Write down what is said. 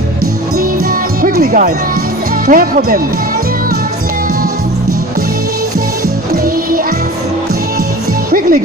Quickly, guys. Clap for them. Quickly.